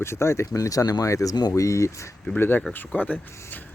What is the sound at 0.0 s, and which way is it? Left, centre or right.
Speech, left.